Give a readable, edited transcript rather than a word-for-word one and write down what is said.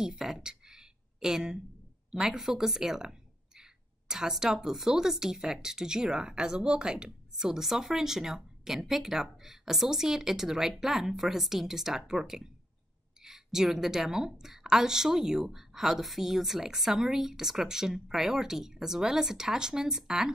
Defect in Micro Focus ALM. Tasktop will flow this defect to Jira as a work item, so the software engineer can pick it up, associate it to the right plan for his team to start working. During the demo, I'll show you how the fields like summary, description, priority, as well as attachments and